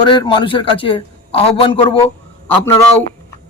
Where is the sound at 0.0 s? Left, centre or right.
Centre.